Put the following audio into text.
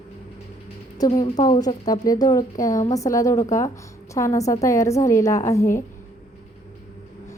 तुम्ही पाहू शकता आपले मसाला दोडका छान असा तयार झालेला आहे.